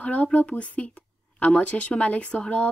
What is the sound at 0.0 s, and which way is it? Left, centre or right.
A woman's voice, left.